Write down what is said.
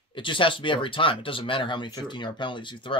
It just has to be every time. It doesn't matter how many 15-yard penalties you throw.